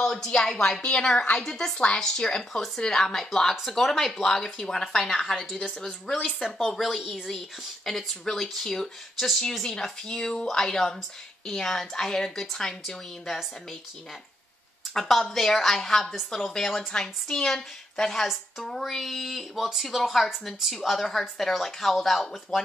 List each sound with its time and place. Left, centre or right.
0.0 s a woman's voice: centre
0.8 s a woman's voice: left
6.0 s a woman's voice: left
7.0 s speech: centre
7.2 s speech: centre
15.0 s speech: centre
18.8 s speech: centre